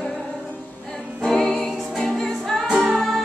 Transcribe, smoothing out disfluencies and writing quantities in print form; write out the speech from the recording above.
And things with his heart.